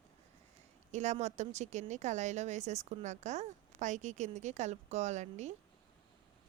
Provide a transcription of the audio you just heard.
ఇలా మొత్తం చికెన్ని కళాయిలో వేసేసుకున్నాక పైకి కిందకి కలుపుకోవాలండి.